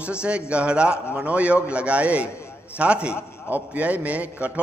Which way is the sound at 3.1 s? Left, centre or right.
Left.